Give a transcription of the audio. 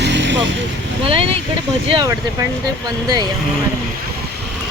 बघू. मला आहे ना इकडे भजी आवडते, पण ते बंद आहे.